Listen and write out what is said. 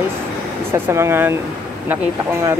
Isa sa mga nakita ko nga.